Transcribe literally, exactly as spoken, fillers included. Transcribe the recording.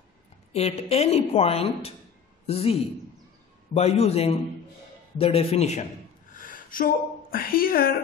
at any point z by using the definition. So here.